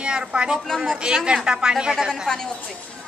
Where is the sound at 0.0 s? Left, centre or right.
Centre.